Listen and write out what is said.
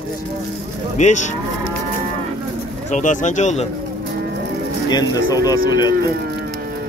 5. Savdosi qancha bo'ldi? Endi savdosi bo'lyapti.